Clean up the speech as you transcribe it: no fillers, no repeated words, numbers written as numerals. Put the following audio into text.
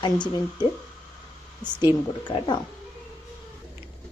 5 minute steam കൊടുക്കുക കേട്ടോ.